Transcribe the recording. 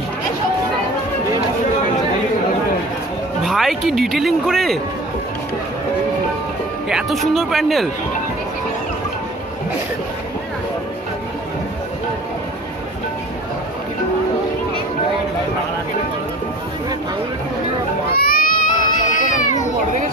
ভাই কি ডিটেলিং করে এত সুন্দর প্যান্ডেল।